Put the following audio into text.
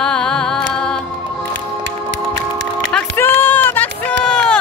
박수! 박수!